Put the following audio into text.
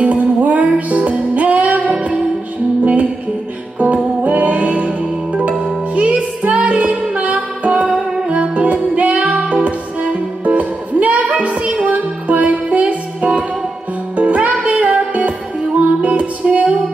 Feeling worse than ever, can't you make it go away? He studied my heart up and down, said, I've never seen one quite this bad. Wrap it up if you want me to.